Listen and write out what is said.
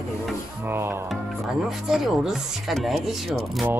あの二人下ろすしかないでしょう。もう。